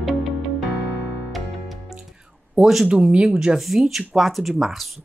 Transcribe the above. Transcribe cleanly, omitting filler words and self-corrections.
Hoje, domingo, dia 24 de março.